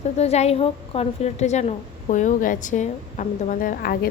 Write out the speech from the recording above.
তো যাই হোক, কর্নফ্লাওয়ারটা যেন হয়েও গেছে, আমি তোমাদের আগে।